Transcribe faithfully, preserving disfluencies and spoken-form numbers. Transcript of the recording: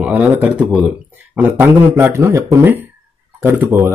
அதனால தான் கருத்து போகுது. ஆனால் தங்கமும் பிளாட்டினம் எப்பவுமே கருத்து போகாது.